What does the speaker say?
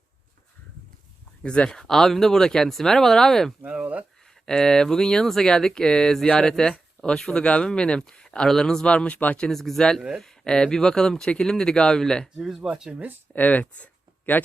Güzel. Abim de burada kendisi. Merhabalar abim. Merhabalar. Bugün yanınıza geldik ziyarete. Hoş bulduk abim benim. Aralarınız varmış, bahçeniz güzel. Evet. Bir bakalım çekelim dedik abimle. Ceviz bahçemiz. Evet.